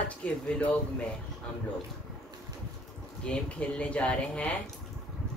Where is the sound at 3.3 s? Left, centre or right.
Centre.